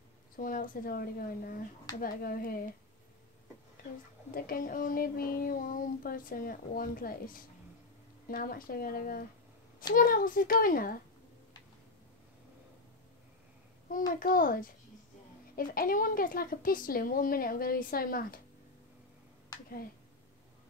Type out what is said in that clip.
Someone else is already going there. I better go here. Because there can only be one person at one place. Now I'm actually going to go. Someone else is going there. Oh my god. If anyone gets like a pistol in 1 minute, I'm going to be so mad. Okay.